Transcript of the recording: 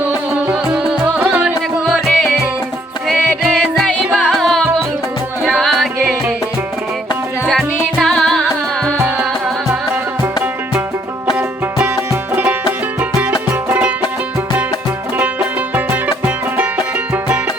করে ছেড়ে যাইবা বন্ধু আগে জানি না।